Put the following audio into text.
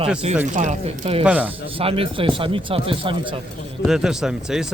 To jest para, to jest Para. samiec, to jest samica, to jest samica. To też samica. Jest.